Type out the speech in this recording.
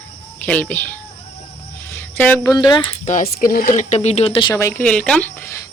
খেলবে। যাই হোক বন্ধুরা, তো আজকে নতুন একটা ভিডিওতে সবাইকে welcome.